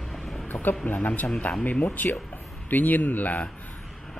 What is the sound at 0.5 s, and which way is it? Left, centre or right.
Speech, left.